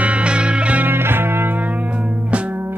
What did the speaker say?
(no speech)